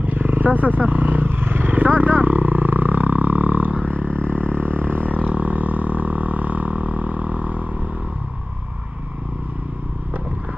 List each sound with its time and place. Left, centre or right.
0.0 s wild animals: right
4.5 s vehicle: right